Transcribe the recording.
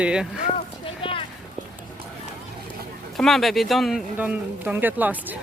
Come on, baby, don't get lost.